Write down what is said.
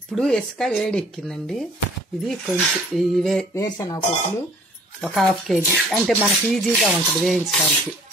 ఇప్పుడు ఇసుక వేడెక్కిందండి. ఇది కొంచెం ఈ వేరుశనగ పప్పులు ఒక హాఫ్ కేజీ, అంటే మనకి ఈజీగా ఉంటుంది వేయించడానికి.